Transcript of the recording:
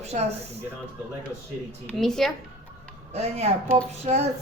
Przez. Misję? Nie, poprzez.